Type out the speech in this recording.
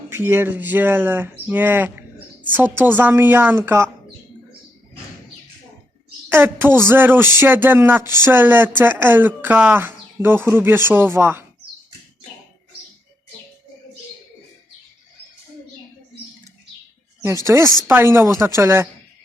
Pierdziele, nie. Co to za mijanka? EPO 07 na czele TLK do Hrubieszowa. Nie wiem, czy to jest spalinowóz na czele.